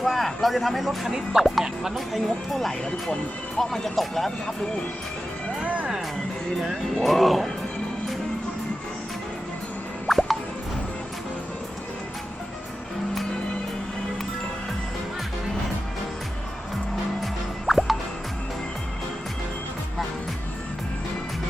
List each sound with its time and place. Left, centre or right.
0.0 s speech: centre
2.1 s speech: centre
5.6 s music: right
7.0 s speech: centre
10.1 s music: centre
17.7 s music: centre